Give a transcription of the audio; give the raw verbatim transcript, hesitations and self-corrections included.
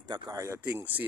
Or your thing safe.